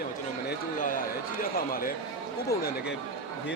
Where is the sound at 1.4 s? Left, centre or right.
Left.